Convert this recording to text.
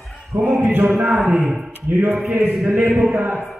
Comunque i giornali newyorkesi dell'epoca.